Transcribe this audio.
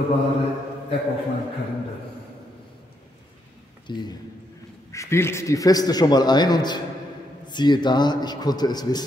Wunderbare App auf meinem Kalender. Die spielt die Feste schon mal ein und siehe da, ich konnte es wissen.